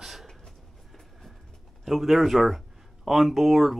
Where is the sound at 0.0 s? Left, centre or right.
Centre.